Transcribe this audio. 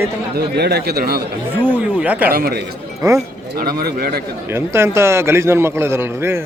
ಅದು ಬ್ಲೇಡ್ ಹಾಕಿದ್ರಣ ಅದಕ್ಕೆ. ಅಯ್ಯೋ ಅಯ್ಯೋ, ಯಾಕೆ? ಆಡಮರಿಗೆ. ಹಾಂ. ಆಡಮರಿಗೆ ಬ್ಲೇಡ್ ಹಾಕಿದ್ರು. ಎಂತ ಎಂತ ಗಲೀಜ್ ನನ್ನ ಮಕ್ಕಳು ಇದಾರಲ್ರಿ.